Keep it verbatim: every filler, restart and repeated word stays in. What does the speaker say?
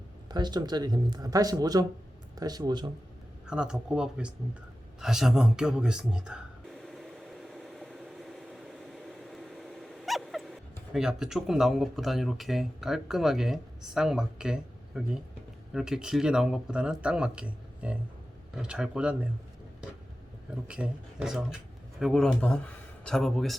팔십 점짜리 됩니다. 팔십오 점, 팔십오 점. 하나 더 꼽아 보겠습니다. 다시 한번 껴보겠습니다. 여기 앞에 조금 나온 것보다는 이렇게 깔끔하게 싹 맞게, 여기 이렇게 길게 나온 것보다는 딱 맞게, 예, 잘 꽂았네요. 이렇게 해서 요거로 한번 잡아 보겠습니다.